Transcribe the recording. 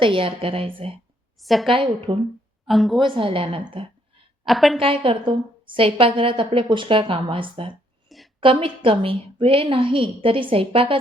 तयार करायचं आहे. सकाळी उठून अंघोळ झाल्यानंतर आपण काय करतो? स्वयंपाकघरात आपले पुष्कळ कामं असतात. कमीत कमी वेळ नाही तरी स्वयंपाकाचा.